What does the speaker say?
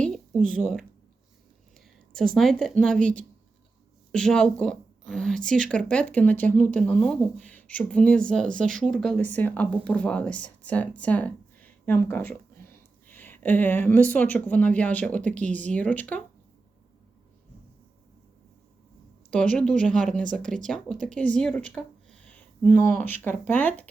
Узор. Це, знаєте, навіть жалко ці шкарпетки натягнути на ногу, щоб вони зашургалися або порвалися. Це я вам кажу. Мисочок вона в'яже отакий зірочка. Теж дуже гарне закриття, отаке зірочка. Но шкарпетки.